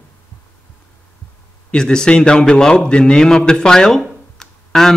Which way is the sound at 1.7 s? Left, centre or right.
Centre.